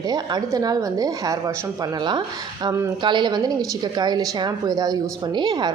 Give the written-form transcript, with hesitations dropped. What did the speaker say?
அடுத்த நாள் வந்து ஹேர் வாஷும் பண்ணலாம். காலையில் வந்து நீங்கள் சிக்கக்காய் இல்லை ஷாம்பு ஏதாவது யூஸ் பண்ணி ஹேர்.